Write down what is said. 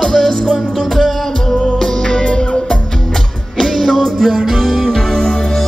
Sabes cuánto te amo y no te animas.